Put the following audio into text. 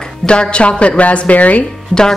Dark chocolate raspberry, dark